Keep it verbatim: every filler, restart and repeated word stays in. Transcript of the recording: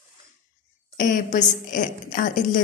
Eh, pues eh, les